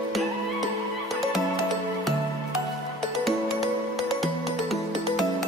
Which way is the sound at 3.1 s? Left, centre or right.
Centre.